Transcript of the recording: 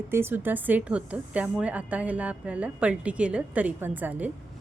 ते सुद्धा सेट होतं, त्यामुळे आता ह्याला आपल्याला पलटी केलं तरी पण चालेल.